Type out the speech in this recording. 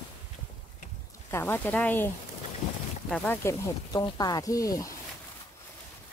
กะว่าจะได้ แบบว่าเก็บเห็ดตรงป่าที่